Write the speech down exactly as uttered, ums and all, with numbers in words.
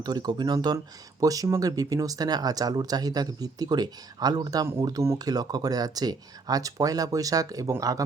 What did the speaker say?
আন্তরিক অভিনন্দন। পশ্চিমবঙ্গের বিভিন্ন স্থানে আজ আলুর চাহিদাকে ভিত্তি করে আলুর দাম ঊর্ধ্বমুখী লক্ষ্য করা যাচ্ছে। আজ পয়লা বৈশাখ এবং আগামী।